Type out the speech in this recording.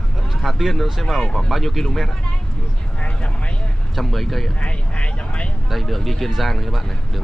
Hà Tiên nó sẽ vào khoảng bao nhiêu km ạ? 200 mấy. Trăm mấy cây ạ. 200 mấy. Đây đường đi Kiên Giang này các bạn này, đường.